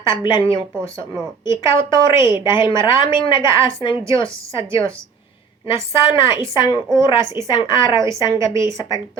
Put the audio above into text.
Tablan yung puso mo. Ikaw, Tore, dahil maraming nagaas ng Diyos sa Diyos, na sana isang oras, isang araw, isang gabi sa pagtulog.